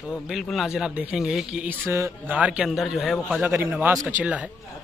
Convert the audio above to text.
तो बिल्कुल नाज़रीन, आप देखेंगे कि इस गार के अंदर जो है वो ख्वाजा गरीब नवाज़ का चिल्ला है।